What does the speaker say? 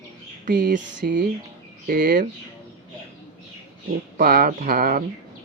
PC এর উপাদান।